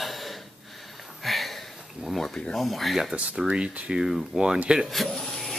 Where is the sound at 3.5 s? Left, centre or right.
Right.